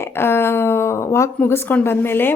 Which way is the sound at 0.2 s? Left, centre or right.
Left.